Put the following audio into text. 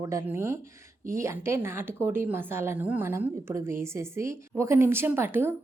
పౌడర్ని అంటే నాటుకోడి మసాలాను మనం ఇప్పుడు వేసేసి ఒక నిమిషం పాటు.